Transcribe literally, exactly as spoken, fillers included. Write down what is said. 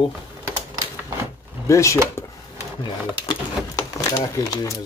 Bishop. Yeah, the packaging is